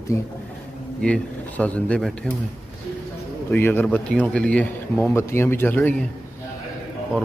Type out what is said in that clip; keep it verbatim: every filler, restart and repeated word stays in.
ये साजिंदे बैठे हुए हैं, तो ये अगरबत्तियों के लिए मोमबत्तियाँ भी जल रही हैं। और।